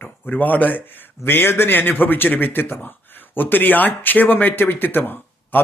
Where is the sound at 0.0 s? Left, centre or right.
Left.